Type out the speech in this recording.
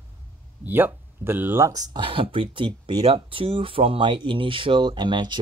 Yep, the lugs are pretty beat up too from my initial amateur